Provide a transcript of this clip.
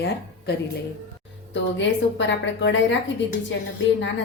તૈયાર કરી લઈએ. તો ગેસ ઉપર આપણે કઢાઈ રાખી દીધી છે અને બે નાના